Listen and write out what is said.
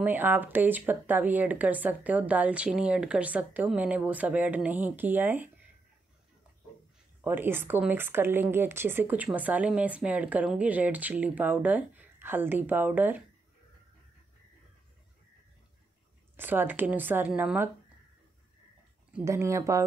में आप तेज पत्ता भी ऐड कर सकते हो, दालचीनी ऐड कर सकते हो, मैंने वो सब ऐड नहीं किया है। और इसको मिक्स कर लेंगे अच्छे से। कुछ मसाले मैं इसमें ऐड करूँगी, red chilli powder, हल्दी पाउडर, स्वाद के अनुसार नमक, धनिया पाउडर।